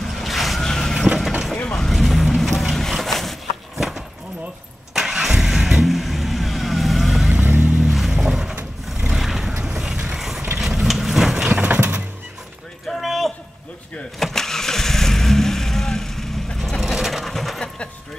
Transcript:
Come on. Almost. Straight there, man. Looks good. Straight.